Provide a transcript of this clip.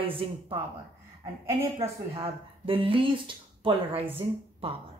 Power, and Na plus will have the least polarizing power.